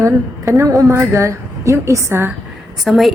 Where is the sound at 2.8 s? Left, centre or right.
Centre.